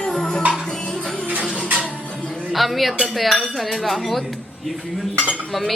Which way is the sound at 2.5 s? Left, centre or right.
Centre.